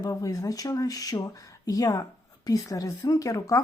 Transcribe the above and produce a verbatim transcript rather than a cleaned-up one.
Визначила, що я після резинки рукав.